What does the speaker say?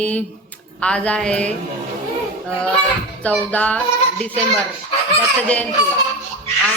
आज आहे 14 डिसेंबर, दत्त जयंती.